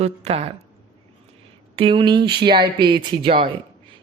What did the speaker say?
তার। তিউনিশিয়ায় পেয়েছি জয়।